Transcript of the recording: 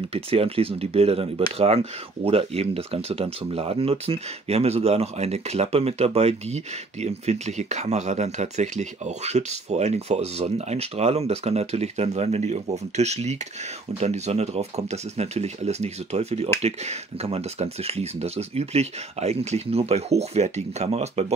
Den PC anschließen und die Bilder dann übertragen oder eben das Ganze dann zum Laden nutzen. Wir haben hier sogar noch eine Klappe mit dabei, die die empfindliche Kamera dann tatsächlich auch schützt, vor allen Dingen vor Sonneneinstrahlung. Das kann natürlich dann sein, wenn die irgendwo auf dem Tisch liegt und dann die Sonne drauf kommt. Das ist natürlich alles nicht so toll für die Optik. Dann kann man das Ganze schließen. Das ist üblich eigentlich nur bei hochwertigen Kameras. Bei